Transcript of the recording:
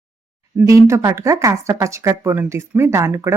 దీంతో పాటుగా కాస్త పచ్చకర్పూరం తీసుకుని దాన్ని కూడా